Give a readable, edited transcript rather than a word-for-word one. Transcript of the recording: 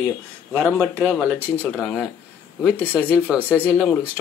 வரம்பற்ற வளர்ச்சின்னு சொல்கிறாங்க. With Cecil flower, செசிலில் உங்களுக்கு.